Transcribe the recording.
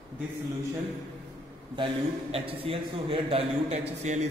This solution, dilute HCl. So here dilute HCl is